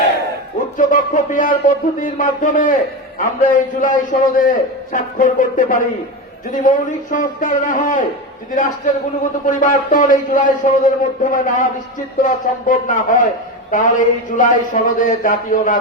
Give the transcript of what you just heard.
উচ্চকক্ষ PR পদ্ধতির মাধ্যমে আমরা এই জুলাই সনদে স্বাক্ষর করতে পারি। যদি মৌলিক সংস্কার না হয়, যদি রাষ্ট্রের গুণগত পরিবর্তন এই জুলাই সনদের মাধ্যমে না নিশ্চিত করা সম্ভব না হয়, তাহলে এই জুলাই সনদে জাতীয়।